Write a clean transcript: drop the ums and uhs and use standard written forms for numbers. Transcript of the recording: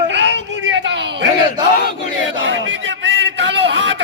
দাও, গুড়িয়ে দাও, ভেঙে দাও, গুড়িয়ে দাও। বিজেপির কালো হাত।